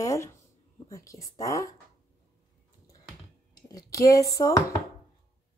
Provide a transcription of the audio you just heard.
Aquí está el queso.